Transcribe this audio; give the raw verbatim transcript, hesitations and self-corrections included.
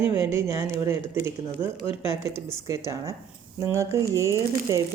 അതിന് വേണ്ടി ഞാൻ ഇവിടെ എടുത്തിരിക്കുന്നത് ഒരു പാക്കറ്റ് ബിസ്ക്കറ്റാണ്. നിങ്ങൾക്ക് ഏത് ടൈപ്പ്